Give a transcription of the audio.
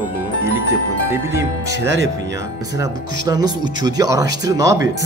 Olun, iyilik yapın. Ne bileyim, bir şeyler yapın ya. Mesela bu kuşlar nasıl uçuyor diye araştırın abi.